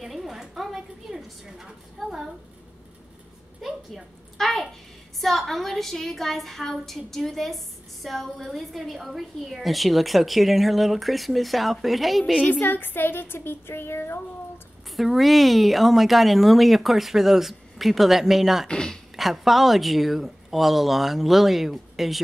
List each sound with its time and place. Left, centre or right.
0.0 s a sound: centre
2.0 s a woman's voice: centre
3.6 s a woman's voice: centre
12.4 s speech: left
15.0 s a woman's voice: centre
18.7 s speech: centre
19.1 s a woman's voice: centre